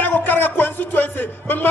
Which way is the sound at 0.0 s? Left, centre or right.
Left.